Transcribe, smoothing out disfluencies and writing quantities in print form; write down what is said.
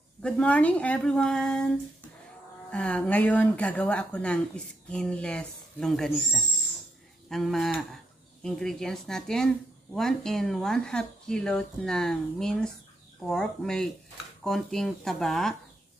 Good morning, everyone! Ngayon, gagawa ako ng skinless longganisa. Ang mga ingredients natin, 1 and 1/2 kilos ng minced pork, may konting taba.